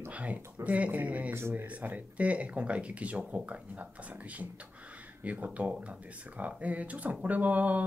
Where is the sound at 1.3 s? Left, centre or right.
Right.